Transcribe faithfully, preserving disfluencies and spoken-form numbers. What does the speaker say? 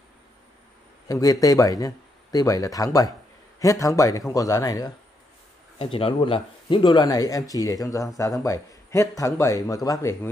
Em ghi T bảy nhé. T bảy là tháng bảy. Hết tháng bảy này không còn giá này nữa. Em chỉ nói luôn là những đôi loa này em chỉ để trong giá, giá tháng bảy. Hết tháng bảy mời các bác để.